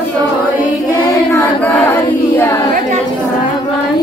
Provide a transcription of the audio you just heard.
सोई।